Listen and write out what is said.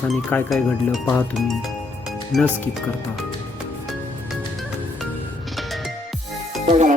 आणि काय काय घडलं पहा तुम्ही, न स्किप करता.